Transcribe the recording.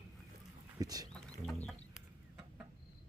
그치.